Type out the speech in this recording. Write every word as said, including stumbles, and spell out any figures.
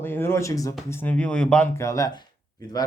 Огірочок з запліснявілої банки, але відверто.